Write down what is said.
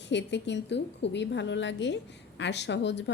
খেতে কিন্তু খুবই ভালো লাগে আর সহজ।